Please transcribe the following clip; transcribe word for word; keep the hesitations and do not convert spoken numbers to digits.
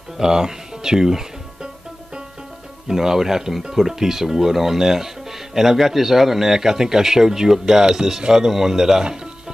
Uh, to, you know, I would have to put a piece of wood on that. And I've got this other neck. I think I showed you guys this other one that I